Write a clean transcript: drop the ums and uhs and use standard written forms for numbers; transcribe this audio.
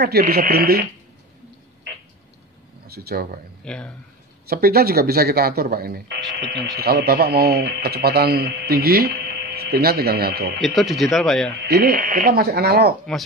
Dia bisa berhenti. Masih jauh, Pak, ini. Ya. Speednya juga bisa kita atur, Pak, ini. Speednya bisa. Kalau Bapak mau kecepatan tinggi, speednya tinggal ngatur. Itu digital, Pak, ya? Ini kita masih analog.